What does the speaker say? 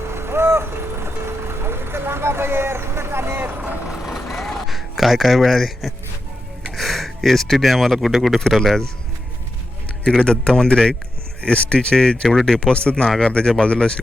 काय काय मिळाले. STने आम्हाला कुठे कुठे फिरवले आज. इकडे दत्त मंदिर आहे. STचे जेवढे डेपो असतात ना आगार, त्याच्या बाजूला असे.